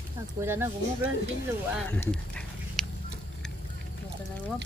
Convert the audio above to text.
Kuv nó cũng một lần chín lùa à.